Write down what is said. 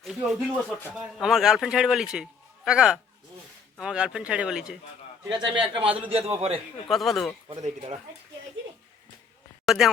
আমার গার্লফ্রেন্ড ছাড়ে বলিছে কাকা, আমার গার্লফ্রেন্ড ছাড়ে বলিছে। ঠিক আছে, আমি একটা মাদুলি দিয়ে দেবো পরে। কত দেবো? পরে দেখি, দাঁড়া।